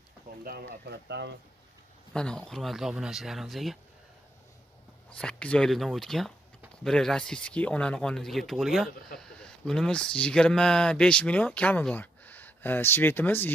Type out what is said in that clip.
Qo'ldami, apparatdami? Mana, hurmatli obunachilarimizga 8 oylikdan o'tgan. Biri российский, onani qornida kelib tug'ilgan. Bunimiz 25 million kami bor. Shvedimiz.